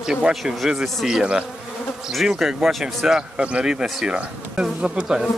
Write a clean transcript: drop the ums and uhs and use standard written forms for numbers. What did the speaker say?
Я бачу, вже засіяна. Бджілка, як бачимо, вся однорідна сіра. Запитання.